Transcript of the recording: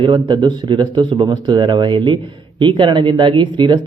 ಆಗಿರುವಂಥದ್ದು ಶ್ರೀರಸ್ತು ಶುಭಮಸ್ತು ಧಾರಾವಾಹಿಯಲ್ಲಿ. ಈ ಕಾರಣದಿಂದಾಗಿ ಶ್ರೀರಸ್ತು.